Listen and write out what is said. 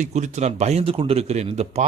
குறித்து நான் பயந்து கொண்டிருக்கிறேன். இந்த.